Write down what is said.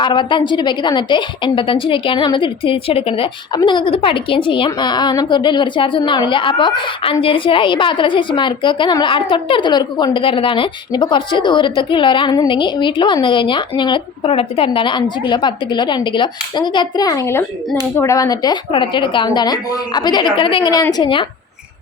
65 രൂപയ്ക്ക് തന്നിട്ട് 85 രൂപയ്ക്കാണ് നമ്മൾ തിരിച്ചെടുക്കുന്നത്. അപ്പോൾ നിങ്ങൾക്കിത് പഠിക്കുകയും ചെയ്യാം. നമുക്ക് ഡെലിവറി ചാർജ് ഒന്നും ആവില്ല. അപ്പോൾ അഞ്ചേരിച്ചിറ ഈ ഭാഗത്തുള്ള ചേച്ചിമാർക്കൊക്കെ നമ്മൾ തൊട്ടടുത്തുള്ളവർക്ക് കൊണ്ടു തരുന്നതാണ്. ഇനിയിപ്പോൾ കുറച്ച് ദൂരത്തൊക്കെ ഉള്ളവരാണെന്നുണ്ടെങ്കിൽ വീട്ടിൽ വന്നു കഴിഞ്ഞാൽ ഞങ്ങൾ പ്രൊഡക്റ്റ് തരുന്നതാണ്. 5 kilo, 10 kilo, 2 kilo, നിങ്ങൾക്ക് എത്രയാണെങ്കിലും നിങ്ങൾക്ക് ഇവിടെ വന്നിട്ട് പ്രൊഡക്റ്റ് എടുക്കാവുന്നതാണ്. അപ്പോൾ ഇത് എടുക്കുന്നത് എങ്ങനെയാണെന്ന് വെച്ച് കഴിഞ്ഞാൽ.